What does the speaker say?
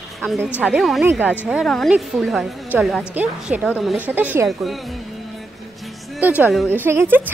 আমাদের ছাদে অনেক গাছ হয় আর অনেক ফুল হয়, চলো আজকে সেটাও তোমাদের সাথে শেয়ার করি। তো চলো এসে গেছি।